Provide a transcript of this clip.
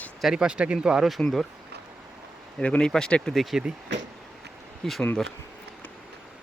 চারিপাশটা কিন্তু আরও সুন্দর। দেখুন এই পাশটা একটু দেখিয়ে দিই, কি সুন্দর।